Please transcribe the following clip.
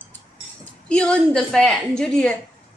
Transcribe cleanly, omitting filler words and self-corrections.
Ighi nde pe njeri ye.